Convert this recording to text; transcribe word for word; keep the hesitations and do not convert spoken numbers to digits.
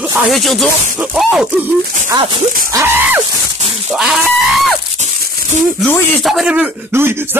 I hit you too. Oh! Ah! Ah! Ah! Luigi, stop it! Luigi, stop.